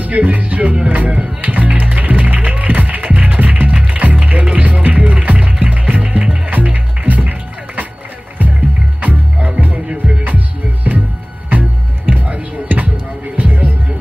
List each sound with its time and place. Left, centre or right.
0.0 s speech: right
0.8 s music: right
9.0 s music: right
12.1 s music: right